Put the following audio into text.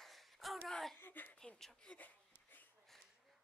Oh god.